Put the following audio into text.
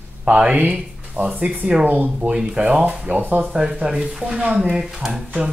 By a 6-year-old boy니까요. 6살짜리 소년의 관점.